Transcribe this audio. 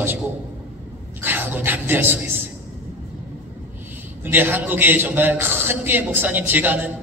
가지고 강하고 담대할 수가 있어요. 근데 한국에 정말 큰 교회 목사님, 제가 아는